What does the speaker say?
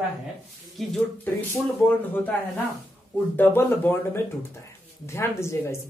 है कि जो ट्रिपल बॉन्ड होता है ना वो डबल बॉन्ड में टूटता है। ध्यान दीजिएगा इस।